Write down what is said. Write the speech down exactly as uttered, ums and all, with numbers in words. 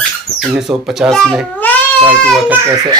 उन्नीस सौ पचास में स्टार्ट हुआ था, कैसे।